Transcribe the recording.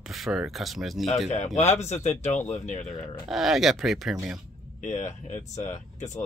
Prefer customers need to. Okay. What happens if they don't live near the river? I got pay premium. Yeah, it's gets a little.